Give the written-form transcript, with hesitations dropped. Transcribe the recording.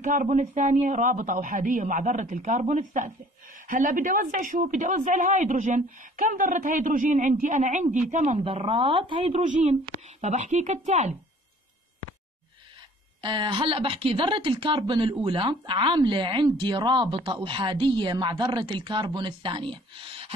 الكربون الثانية، رابطة أحادية مع ذرة الكربون الثالثة. هلا بدي أوزع شو؟ بدي أوزع الهيدروجين. كم ذرة هيدروجين عندي؟ أنا عندي 8 ذرات هيدروجين، فبحكي كالتالي. هلا بحكي ذرة الكربون الأولى عاملة عندي رابطة أحادية مع ذرة الكربون الثانية.